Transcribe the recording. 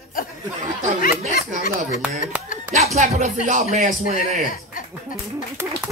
I thought it was Mexican. I love her, man. Y'all clap it up for y'all mask wearing ass.